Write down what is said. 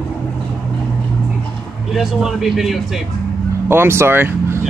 He doesn't want to be videotaped. Oh, I'm sorry.